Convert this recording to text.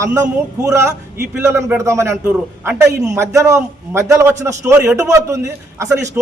అన్నము కూర ఈ పిల్లలను పెడదామని అంటుర్రు. అంటే ఈ మధ్యలో వచ్చిన స్టోర్ ఎటు పోతుంది? అసలు ఈ స్టోర్